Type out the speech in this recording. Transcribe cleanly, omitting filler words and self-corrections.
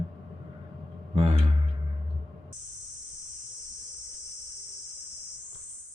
와.